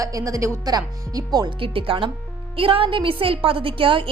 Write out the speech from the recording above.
എന്നതിന്റെ ഉത്തരം ഇപ്പോൾ കിട്ടിക്കാണും. ഇറാന്റെ മിസൈൽ പദ്ധതിക്ക്